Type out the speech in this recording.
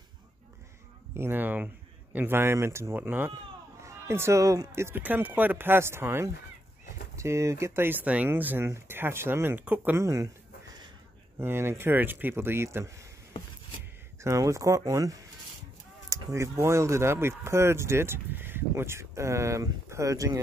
environment and whatnot. And so it's become quite a pastime to get these things and catch them and cook them and encourage people to eat them. So we've got one. We've boiled it up, we've purged it, which purging.